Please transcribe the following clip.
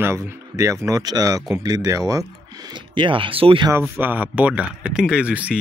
They have not completed their work. Yeah, so we have border. I think, guys, you see.